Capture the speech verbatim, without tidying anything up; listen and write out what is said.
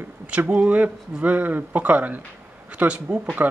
Чи були ви покарані? Хтось був покараний?